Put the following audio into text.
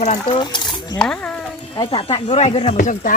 Lang to. Yan. Ay, tata, guro, ay guro na busog ta.